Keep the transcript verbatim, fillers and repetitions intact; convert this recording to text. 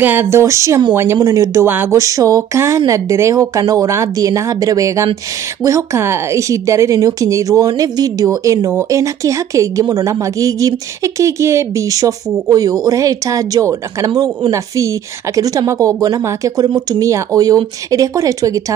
Ngatho cia mwanya mũno nĩ ũndũ wa gũcoka, na ndĩrehoka no ũrathiĩ na mbere wega. Ngwĩhoka ihinda rĩrĩ nĩ ũkinyĩirwo nĩ video ĩno ĩna kĩeha kĩingĩ mũno na magigi ĩkĩgiĩ bishofu ũyũ ũreĩta John kana mũnabii akĩruta magongona make kũrĩ mũtumia ũyũ ĩrĩa ĩkoretwo ĩgĩta.